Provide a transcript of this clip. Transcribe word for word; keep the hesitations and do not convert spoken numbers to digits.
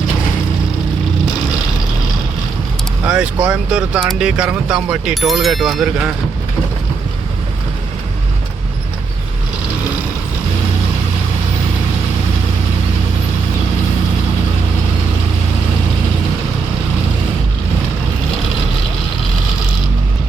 ஆயிஷ், கோயம்புத்தூர் தாண்டி கருமத்தாம்பட்டி டோல்கேட் வந்திருக்கேன்.